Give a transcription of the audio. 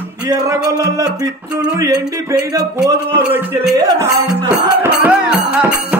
ఎర్రగొల్ల పిత్తులు ఎండిపోయిన గోధుమ రొట్టెలే నాయన.